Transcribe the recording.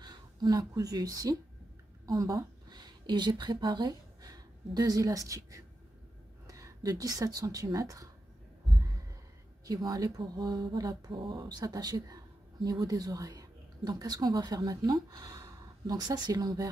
On a cousu ici en bas et j'ai préparé deux élastiques de 17 cm qui vont aller pour, voilà, pour s'attacher au niveau des oreilles. Donc qu'est-ce qu'on va faire maintenant? Donc ça c'est l'envers.